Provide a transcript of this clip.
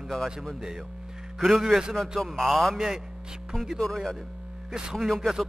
생각하시면 돼요. 그러기 위해서는 좀 마음에 깊은 기도를 해야 돼요. 성령께서.